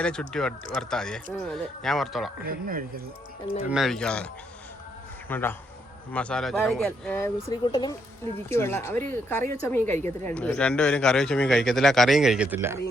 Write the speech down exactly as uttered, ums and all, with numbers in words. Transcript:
ചുറ്റി വറുത്താൽ മതിയേ. ആ, അതെ. ഞാൻ വറുത്തോളാം. എണ്ണ ഒഴിക്കരുത്. എണ്ണ ഒഴിക്കാതെ കേട്ടോ. മസാല വെച്ചിട്ട്. വാഴയ്ക്കൽ ശ്രീകുട്ടനും ലിജിക്കുമുള്ള അവര് കറി വെച്ച മീൻ കഴിക്കത്തില്ല രണ്ടുപേരും. രണ്ടുപേരും കറി വെച്ച മീൻ കഴിക്കത്തില്ല, കറിയും കഴിക്കത്തില്ല.